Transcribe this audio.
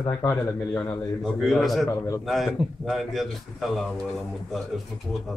Tai 2 miljoonalle ihmiselle. No kyllä se näin tietysti tällä alueella, mutta jos me puhutaan